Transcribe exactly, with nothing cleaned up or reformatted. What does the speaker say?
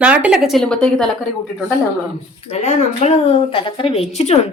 നാട്ടിലൊക്കെ ചെല്ലുമ്പോഴത്തേക്ക് തലക്കറി കൂട്ടിയിട്ടുണ്ടല്ലേ നമ്മള്? അല്ല, നമ്മള് തലക്കറി വെച്ചിട്ടുണ്ട്.